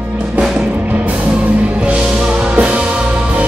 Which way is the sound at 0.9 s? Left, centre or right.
Right.